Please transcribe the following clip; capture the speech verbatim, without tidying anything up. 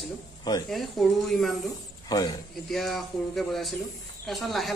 হয়। এই সৰু ইমানটো। হয়। এতিয়া সৰুকৈ বজাইছিলোঁ, তাৰপিছত লাহে।